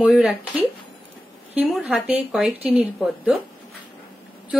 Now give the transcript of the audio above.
ময়ূরাক্ষী, হিমুর হাতে কয়েকটি নীলপদ্ম।